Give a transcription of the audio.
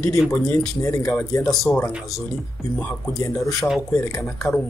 Indirimbo nyinshi Nel Ngabo agenda asohora nka Zoli bimuha kugenda arushaho kwerekana ko ari.